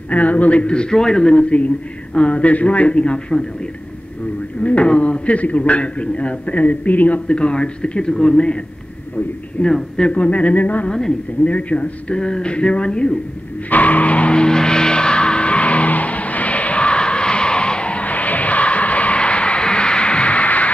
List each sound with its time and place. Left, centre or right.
0.1 s a man's voice: left
4.6 s a man's voice: left
7.2 s a man's voice: left
9.6 s a man's voice: left
10.9 s a woman's voice: centre
11.4 s a man's voice: left
12.2 s a man's voice: left
13.7 s skidding: left